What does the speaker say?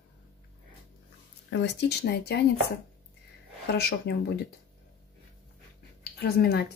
Эластичное, тянется. Хорошо в нем будет разминать.